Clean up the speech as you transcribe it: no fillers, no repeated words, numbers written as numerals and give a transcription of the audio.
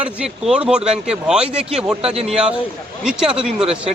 যে core vote ব্যাংকে ভয় দেখিয়ে ভোটটা যে নিচ্ছে এতদিন ধরে।